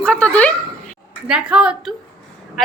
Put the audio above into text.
কত তুই দেখাও একটু।